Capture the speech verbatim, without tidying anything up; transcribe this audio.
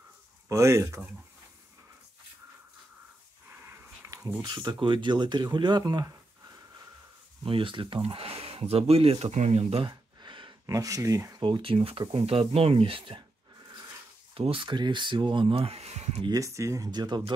Поэтому лучше такое делать регулярно. Но если там забыли этот момент, да, нашли паутину в каком-то одном месте, то, скорее всего, она есть и где-то в